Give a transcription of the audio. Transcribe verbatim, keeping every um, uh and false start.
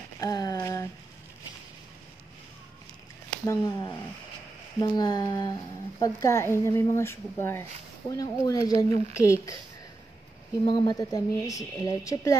uh, mga mga pagkain na may mga sugar. Unang-una dyan yung cake. Yung mga matatamis, leche flan.